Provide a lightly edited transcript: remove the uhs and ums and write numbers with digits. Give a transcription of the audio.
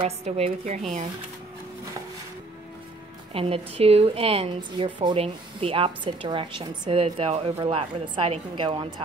Rest away with your hand. And the two ends, you're folding the opposite direction so that they'll overlap where the siding can go on top.